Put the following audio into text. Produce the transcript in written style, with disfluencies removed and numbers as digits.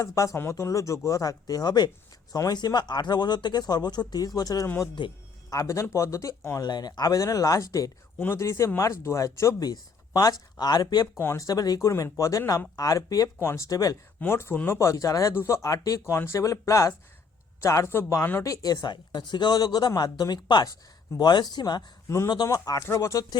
বা সমতুল্য যোগ্যতা থাকতে হবে। সময়সীমা 18 বছর থেকে সর্বোচ্চ 30 বছরের মধ্যে। আবেদন পদ্ধতি অনলাইনে। আবেদনের last date 29শে March 2024। 5, RPF constable recruitment. পদের নাম আরপিএফ কনস্টেবল। মোট শূন্য পদ 4208টি কনস্টেবল প্লাস 452টি এসআই। শিক্ষাগত যোগ্যতা মাধ্যমিক পাস। বয়স সীমা ন্যূনতম 18 বছর থেকে।